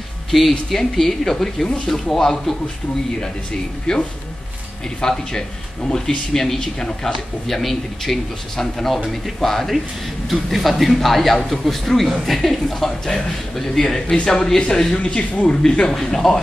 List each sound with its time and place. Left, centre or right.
0.3 s speech: centre
3.9 s a man's voice: left
15.4 s speech: left
16.1 s speech: centre